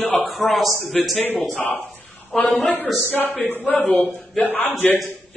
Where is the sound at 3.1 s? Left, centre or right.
Left.